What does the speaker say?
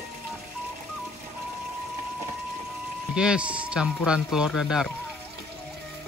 Guys, campuran telur dadar.